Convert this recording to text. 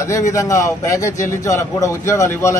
అదే విధంగా ప్యాకేజ్ చెల్లించి వాళ్ళకు కూడా ఉద్యోగాలు ఇవ్వాలి.